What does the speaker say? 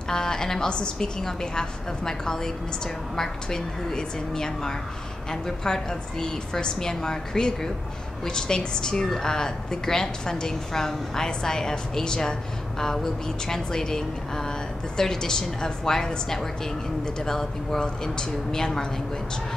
And I'm also speaking on behalf of my colleague, Mr. Mark Twin, who is in Myanmar. And we're part of the first Myanmar-Korea group, which thanks to the grant funding from ISIF Asia, will be translating the third edition of Wireless Networking in the Developing World into Myanmar language.